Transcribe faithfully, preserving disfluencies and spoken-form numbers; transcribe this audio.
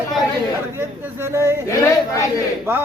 अरे देत कसे नाही?